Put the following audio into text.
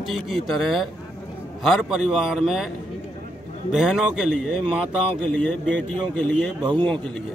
की तरह हर परिवार में बहनों के लिए, माताओं के लिए, बेटियों के लिए, बहुओं के लिए।